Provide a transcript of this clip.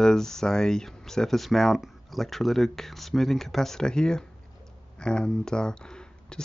There's a surface mount electrolytic smoothing capacitor here, and just